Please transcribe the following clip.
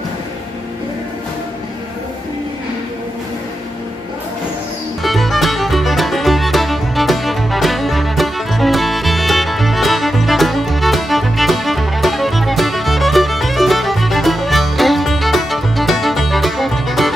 (no speech)